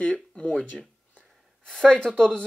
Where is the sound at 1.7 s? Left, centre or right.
Centre.